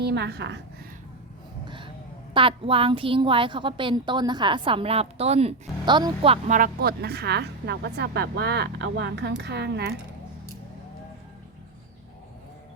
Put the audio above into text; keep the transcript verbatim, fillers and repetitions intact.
นี่มาค่ะ ตัดวางทิ้งไว้เขาก็เป็นต้นนะคะสำหรับต้นต้นกวักมรกตนะคะ เราก็จะแบบว่าเอาวางข้างๆนะ